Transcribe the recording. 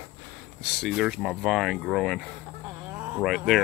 Let's see, there's my vine growing right there.